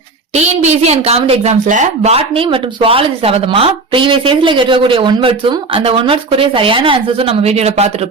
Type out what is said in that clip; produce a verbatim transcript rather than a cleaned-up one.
TNPSC and competitive எக்ஸாம்ஸ்ல botany மற்றும் zoology சம்பந்தமா previous இயர்ஸ்ல கேட்கக்கூடிய ஒன் வேர்ட்ஸும் அந்த ஒன் வேர்ட்ஸ்க்குரிய சரியான ஆன்சர்ஸும் நம்ம வீடியோல பார்த்துட்டு.